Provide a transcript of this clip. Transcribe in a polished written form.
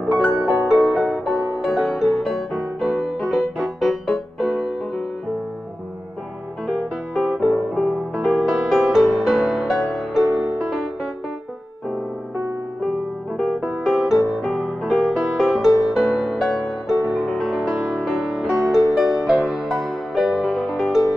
(no speech)